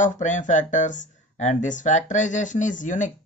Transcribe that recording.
Of prime factors, and this factorization is unique.